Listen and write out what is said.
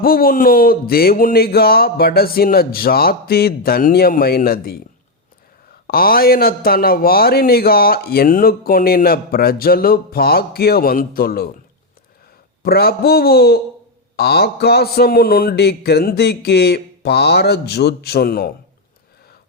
ప్రభువును దేవునిగా బడసిన జాతి ధన్యమైనది. ఆయన తన వారినిగా ఎన్నుకొనిన ప్రజలు భాగ్యవంతులు. ప్రభువు ఆకాశము నుండి క్రిందికి పారజూచును.